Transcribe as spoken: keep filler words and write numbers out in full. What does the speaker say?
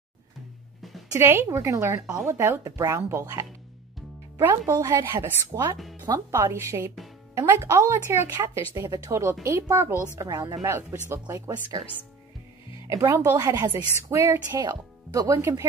Today, we're gonna learn all about the brown bullhead. Brown bullhead have a squat, plump body shape, and like all Ontario catfish, they have a total of eight barbels around their mouth, which look like whiskers. A brown bullhead has a square tail, but when compared